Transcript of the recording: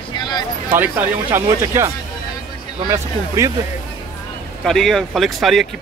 Falei que estaria ontem à noite aqui, ó. Promessa cumprida. Falei que estaria aqui.